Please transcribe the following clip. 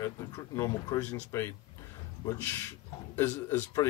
at the normal cruising speed, which is pretty